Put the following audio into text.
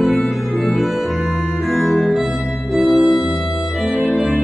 (no speech)